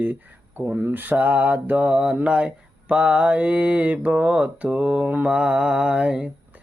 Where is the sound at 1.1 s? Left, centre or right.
Right.